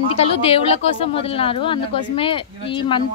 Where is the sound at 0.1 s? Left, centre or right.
Centre.